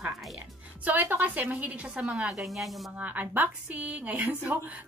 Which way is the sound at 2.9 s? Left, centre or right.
Right.